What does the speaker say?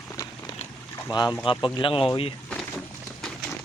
Baka makapaglangoy.